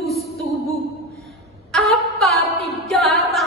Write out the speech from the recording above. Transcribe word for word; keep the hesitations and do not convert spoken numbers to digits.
Tubuh, apa arti darah?